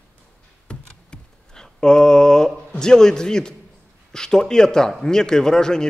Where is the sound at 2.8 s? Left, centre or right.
Centre.